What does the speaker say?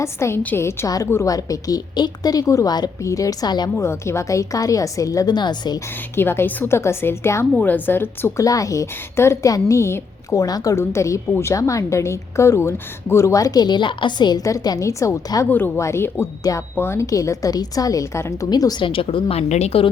ताईंचे 4 गुरुवारपैकी एक तरी गुरुवार पिरियड्स आल्यामुळं किंवा काही कार्य असेल, लग्न असेल किंवा काही सूतक असेल त्यामुळं जर चुकलं आहे तर त्यांनी कोणाकडून तरी पूजा मांडणी करून गुरुवार केलेला असेल तर त्यांनी चौथ्या गुरुवारी उद्यापन केलं तरी चालेल, कारण तुम्ही दुसऱ्यांच्याकडून मांडणी करून.